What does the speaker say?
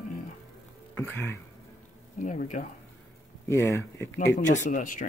Yeah. Okay. And there we go. Yeah, it just Nothing left of that string.